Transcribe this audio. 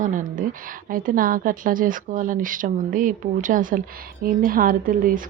అని అంది. అయితే నాకు అట్లా చేసుకోవాలని ఇష్టం ఉంది. ఈ పూజ అసలు ఏంది హారతులు.